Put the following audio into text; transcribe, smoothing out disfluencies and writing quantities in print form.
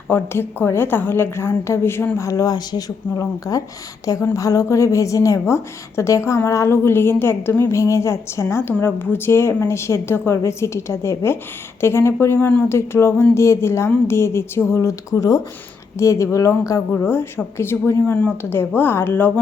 অর্ধেক করে, তাহলে ঘ্রাণটা ভীষণ ভালো আসে শুকনো লঙ্কার। তো এখন ভালো করে ভেজে নেব। তো দেখো আমার আলুগুলি কিন্তু একদমই ভেঙে যাচ্ছে না, তোমরা বুঝে মানে সেদ্ধ করবে, সিটিটা দেবে। তো এখানে পরিমাণ মতো একটু লবণ দিয়ে দিলাম, দিয়ে দিচ্ছি হলুদ গুঁড়ো, দিয়ে দিব লঙ্কা গুঁড়ো, সব কিছু পরিমাণ মতো দেব। আর লবণ।